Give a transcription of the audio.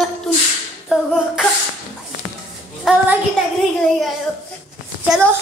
तुम लोगों का अलग ही टेक्निक लेके आए हो। चलो।